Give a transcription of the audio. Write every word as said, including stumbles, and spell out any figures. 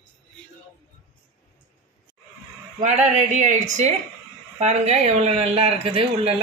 வடை ready ஆயிடுச்சு. பாருங்கள் எவ்வளோ நல்லா இருக்குது உள்ளெல்லாம்.